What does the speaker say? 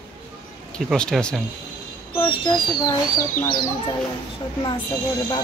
কি কষ্টে আছেন? কষ্ট আছে ভাই, সৎ মারণের জ্বালা, সৎ মা আছে ঘরে।